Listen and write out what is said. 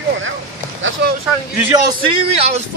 That's what I was trying to get. Did y'all see me? I was.